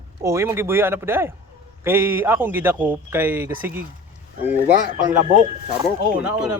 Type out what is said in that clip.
Oh, imong gibuhian na pud ay. Kay akong gidakop kay gasigi Ang uba, panglabok. Sabok. Oh, nauna.